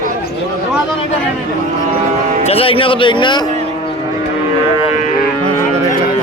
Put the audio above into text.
চাচা, এগনা কত? এগনা?